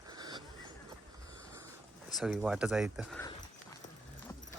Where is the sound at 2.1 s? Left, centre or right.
Centre.